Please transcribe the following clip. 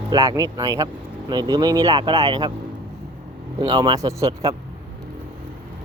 รากนิดหน่อยครับไม่หรือไม่มีรากก็ได้นะครับ เพิ่งเอามาสดๆครับ